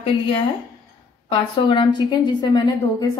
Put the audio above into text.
पे लिया है 500 ग्राम चिकन, जिसे मैंने धो के।